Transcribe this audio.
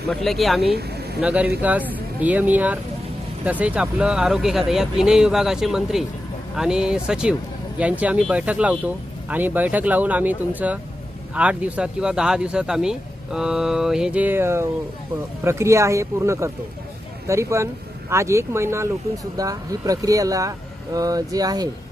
म्हटलं की आम्ही नगरविकास, DMER तसेच आपलं आरोग्य खातं या तीनही विभागाचे मंत्री आणि सचिव यांची आम्ही बैठक लावतो आणि बैठक लावून आम्ही तुमचं 8 दिवसात किंवा 10 दिवसात आम्ही हे जे प्रक्रिया आहे पूर्ण करतो. तरी पण आज एक महिना लोटूनसुद्धा ही प्रक्रियेला जे आहे.